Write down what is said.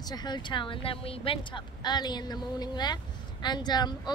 A hotel, and then we went up early in the morning there, and on